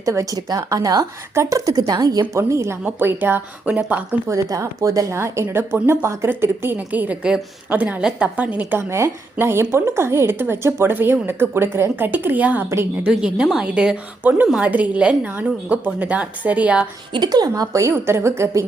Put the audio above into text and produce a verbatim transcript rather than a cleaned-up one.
வச்சிருக்கேன். ஆனால் கட்டுறதுக்கு தான் என் பொண்ணு இல்லாமல் போயிட்டா. உன்னை பார்க்கும்போது தான் போதெல்லாம் என்னோட பொண்ணை பார்க்குற திருப்தி எனக்கு இருக்குது. அதனால தப்பாக நினைக்காம நான் என் பொண்ணுக்காக எடுத்து வச்ச புடவையை உனக்கு கொடுக்குறேன், கட்டிக்கிறியா அப்படின்னதும், என்னம்மா இது பொண்ணு மாதிரி இல்லை, நானும் உங்கள் பொண்ணு தான், சரியா? இதுக்கெல்லாமா போய் உத்தரவு கேட்பீங்க?